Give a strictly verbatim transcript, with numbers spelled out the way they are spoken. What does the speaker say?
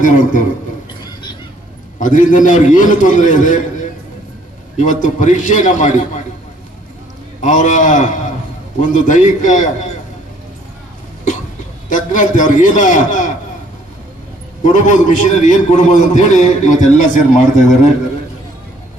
ಇರುವಂಥವ್ರು. ಅದರಿಂದನೇ ಅವ್ರಿಗೆ ಏನು ತೊಂದರೆ ಇದೆ, ಇವತ್ತು ಪರೀಕ್ಷೆಯನ್ನ ಮಾಡಿ ಅವರ ಒಂದು ದೈಹಿಕ ತಕ್ಕಂತೆ ಅವ್ರಿಗೆ ಏನ ಕೊಡ್ಬೋದು, ಮಿಷಿನರಿ ಏನ್ ಕೊಡ್ಬೋದು ಅಂತ ಹೇಳಿ ಇವತ್ತೆಲ್ಲ ಸೇರಿ ಮಾಡ್ತಾ ಇದ್ದಾರೆ.